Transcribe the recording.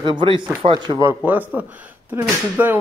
Dacă vrei să faci ceva cu asta, trebuie să dai.